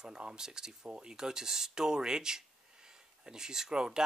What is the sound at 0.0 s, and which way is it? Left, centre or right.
Speech, right.